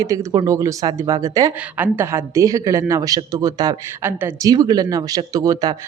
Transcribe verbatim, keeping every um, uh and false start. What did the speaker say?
ತೆಗೆದುಕೊಂಡು ಹೋಗಲು ಸಾಧ್ಯವಾಗುತ್ತೆ. ಅಂತಹ ದೇಹಗಳನ್ನು ಅವಶ್ಯಕ ತಗೋತಾವೆ, ಅಂತಹ ಜೀವಗಳನ್ನು ಅವಶ್ಯಕ ತಗೋತಾವೆ.